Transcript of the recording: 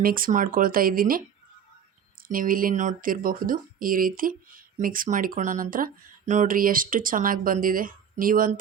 Mix ಮಾಡ್ಕೊಳ್ತಾ ಇದ್ದೀನಿ. ನೀವು ಇಲ್ಲಿ ನೋಡ್ತಿರಬಹುದು, ಈ ರೀತಿ ಮಿಕ್ಸ್ ಮಾಡಿಕೊಂಡ ನಂತರ ನೋಡಿರಿ ಎಷ್ಟು ಚೆನ್ನಾಗಿ ಬಂದಿದೆ. ನೀವಂತೂ.